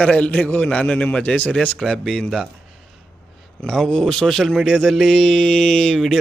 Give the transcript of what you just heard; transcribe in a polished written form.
ಎಲ್ರಿಗೂ, ನಾನು ನಿಮ್ಮ ಜಯಸೂರ್ಯ ಸ್ಕ್ರ್ಯಾಪ್ ಬಿಯಿಂದ. ನಾವು ಸೋಷಲ್ ಮೀಡಿಯಾದಲ್ಲಿ ವಿಡಿಯೋ.